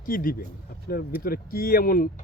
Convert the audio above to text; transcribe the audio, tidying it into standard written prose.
কি দিবেন? আপনার ভিতরে কি এমন?